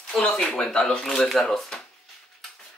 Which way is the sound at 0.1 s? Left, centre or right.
Centre.